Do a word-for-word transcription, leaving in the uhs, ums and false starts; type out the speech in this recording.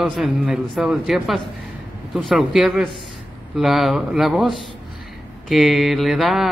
En el estado de Chiapas, Tuxtla Gutiérrez, la, la voz que le da.